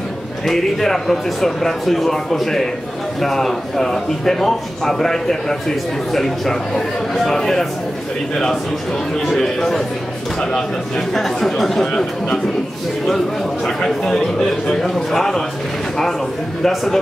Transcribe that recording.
Hej, reader a procesor pracujú akože na itemoch a writer pracuje s celým článkom. No a teraz... Reader asi už toľký, že sa dá z nejakého zdroja, dá sa čakať ten reader? Áno, dá sa.